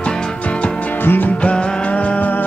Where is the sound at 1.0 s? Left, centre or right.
Left.